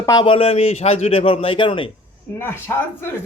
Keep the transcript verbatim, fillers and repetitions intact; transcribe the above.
পা বলে আমি সাহায্য দিতে পারব না এই কারণে। না, সাহায্য।